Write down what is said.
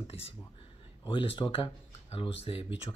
Santísimo. Hoy les toca a los de Michoacán.